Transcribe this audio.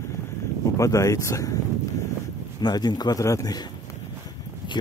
Попадается на один квадратный.